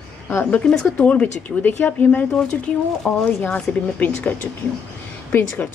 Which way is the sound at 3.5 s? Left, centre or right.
Left.